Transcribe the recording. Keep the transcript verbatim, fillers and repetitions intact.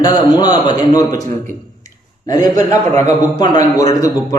ரெண்டாவது மூணாவது பார்த்தீங்கன்னா இன்னொரு பிரச்சனை இருக்குது. நிறைய பேர் என்ன பண்ணுறாங்க, புக் பண்ணுறாங்க, ஒரு இடத்துக்கு புக்.